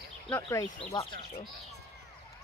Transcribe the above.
Not graceful, that's for sure.